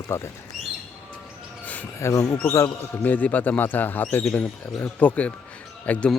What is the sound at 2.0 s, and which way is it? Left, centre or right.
Speech, left.